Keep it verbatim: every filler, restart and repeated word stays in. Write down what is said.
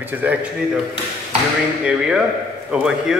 Which is actually the viewing area over here.